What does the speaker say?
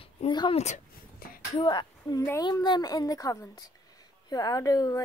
In the comments. Name them in the comments. Here, I'll do.